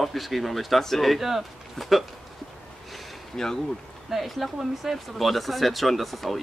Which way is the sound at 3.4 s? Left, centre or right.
Centre.